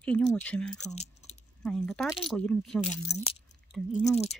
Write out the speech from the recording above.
인형옷 주면서 아닌가 다른 거 이름이 기억이 안 나네. 아무튼 인형옷.